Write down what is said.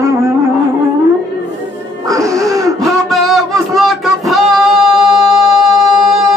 بے غسل کفن۔